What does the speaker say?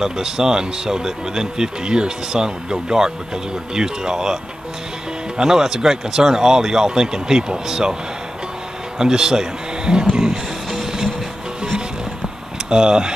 Of the sun, so that within 50 years the sun would go dark because we would have used it all up. I know that's a great concern of all of y'all thinking people, so I'm just saying.